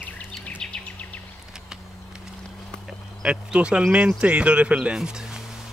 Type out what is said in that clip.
È totalmente idrorepellente.